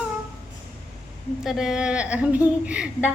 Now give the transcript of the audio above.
तर मी.